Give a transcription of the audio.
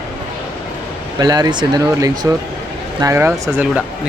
Ballari, Sindhanur, Lingsugur, Nagaral, Sajjalguda.